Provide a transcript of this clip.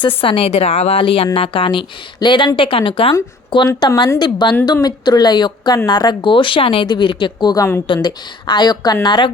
అనేది రావాలి అన్నా కానీ, లేదంటే కనుక కొంతమంది బంధుమిత్రుల యొక్క నరఘోష అనేది వీరికి ఎక్కువగా ఉంటుంది. ఆ యొక్క.